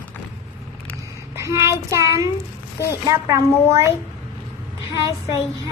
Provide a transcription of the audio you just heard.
ថ្ងៃច័ន្ទទី16ខែសីហា។